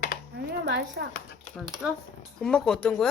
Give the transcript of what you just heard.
아니요, 맛있어. 맛있어? 엄마 거 어떤 거야?